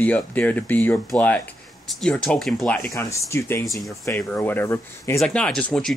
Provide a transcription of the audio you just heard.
Up there to be your token black to kind of skew things in your favor or whatever. And he's like, nah, I just want you.